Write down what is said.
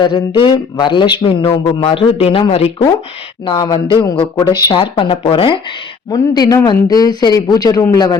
இருந்து வரலட்சுமி நோன்பு மறு தினம் வரைக்கும் நான் வந்து உங்கள் கூட ஷேர் பண்ண போகிறேன். முன்தினம் வந்து சரி பூஜை ரூமில்.